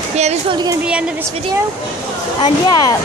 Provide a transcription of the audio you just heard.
Yeah, this is probably going to be the end of this video. And yeah.